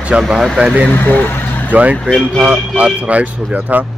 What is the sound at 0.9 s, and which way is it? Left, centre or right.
Speech, left.